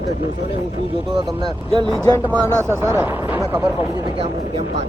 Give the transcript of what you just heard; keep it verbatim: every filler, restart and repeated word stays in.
જોશો ને હું શું જોતો હતો, તમને જે લિજેન્ડ માણસ હશે ને, તમને ખબર પડી જશે કે આમ હું કેમ.